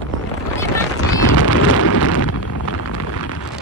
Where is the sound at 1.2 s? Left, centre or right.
Left.